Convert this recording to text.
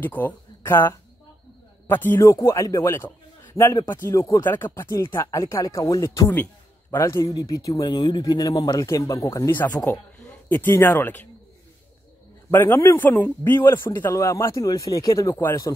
Ko ka patii lookuwo, ali be wo le to. Niŋ ali be patii lookuwo to, ali ka patiilu taa, ali ka wolu le tuumi. Bari ali te UDP tuumi la ɲoo, UDP nene maŋ marali ke bankoo kaŋ, niŋ i si a fo ko i ye tiiɲaaroo le ke. Bari ŋa miŋ fo nuŋ, bii wo le funtita, Lawyer Martin wo le fele, keetoo be coalition.